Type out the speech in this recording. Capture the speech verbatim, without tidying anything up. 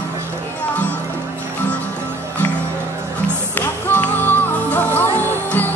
Circle on the open.